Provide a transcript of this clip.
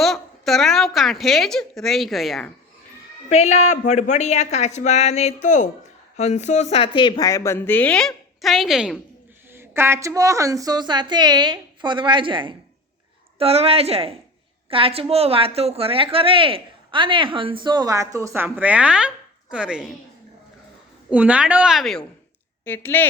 તળાવ કાંઠે જ રહી ગયા. પેલા ભડભડિયા કાચબાને તો હંસો સાથે ભાઈબંધી થઈ ગઈ. કાચબો હંસો સાથે ફરવા જાય, તરવા જાય. કાચબો વાતો કર્યા કરે અને હંસો વાતો સાંભળ્યા કરે. ઉનાળો આવ્યો એટલે.